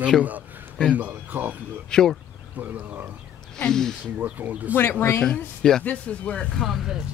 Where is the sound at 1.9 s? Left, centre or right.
Centre.